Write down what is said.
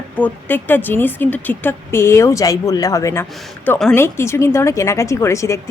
প্রত্যেকটা জিনিস কিন্তু ঠিকঠাক পেয়েও যাই বললে হবে না। তো অনেক কিছু কিন্তু আমরা কেনাকাটি করেছি, দেখতে।